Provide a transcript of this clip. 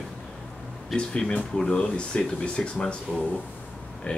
This female poodle is said to be 6 months old.